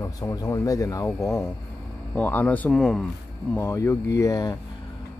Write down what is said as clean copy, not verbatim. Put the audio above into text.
송글송글 맺어 나오고, 아노스뭄 뭐 여기에.